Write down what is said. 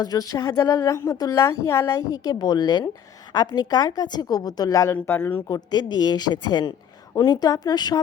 হযরত শাহজালাল রহমতুল্লাহি আলাইহিকে বললেন, আপনি কার কাছে কবুতর লালন পালন করতে দিয়ে এসেছেন? উনি তো আপনার সব।